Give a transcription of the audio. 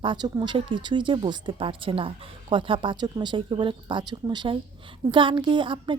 পাচক মশাই কিছুই যে বুঝতে পারছে না। কথা পাচক মশাইকে বলে, পাচক মশাই, গান গেয়ে আপনাকে।